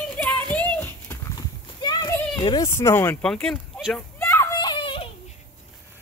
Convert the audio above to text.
Daddy! Daddy! It is snowing, Pumpkin. Jump. Snowing!